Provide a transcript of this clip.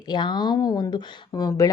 ಯಾವ ಒಂದು.